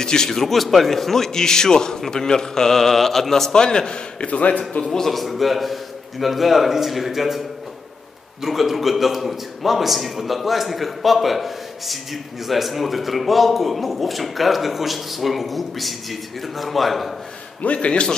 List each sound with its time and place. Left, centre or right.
0.0 s a man's voice: left
0.4 s a man's voice: centre
3.5 s a man's voice: left
4.3 s a man's voice: left
4.9 s a man's voice: centre
17.7 s speech: left